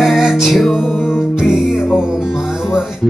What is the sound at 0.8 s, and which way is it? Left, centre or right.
Music, centre.